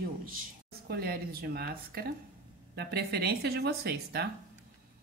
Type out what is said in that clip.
Hoje. As colheres de máscara, da preferência de vocês, tá?